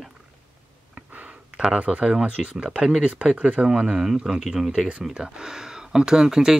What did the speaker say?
달아서 사용할 수 있습니다. 8mm 스파이크를 사용하는 그런 기종이 되겠습니다. 아무튼 굉장히